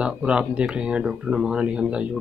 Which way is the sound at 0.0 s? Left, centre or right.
Centre.